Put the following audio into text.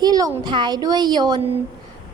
ที่ลงท้ายด้วยยนต์